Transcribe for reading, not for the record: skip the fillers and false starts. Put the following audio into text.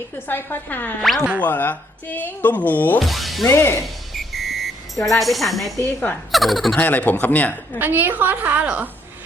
นี่คือสร้อยข้อเท้า มั่วแล้ว จริง ตุ้มหู นี่ เดี๋ยวไลน์ไปถามแมตตี้ก่อน เออคุณให้อะไรผมครับเนี่ย อันนี้ข้อเท้าเหรอ